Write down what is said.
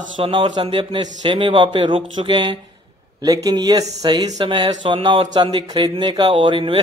सोना और चांदी अपने सेमी भाव पे रुक चुके हैं, लेकिन ये सही समय है सोना और चांदी खरीदने का और इन्वेस्ट।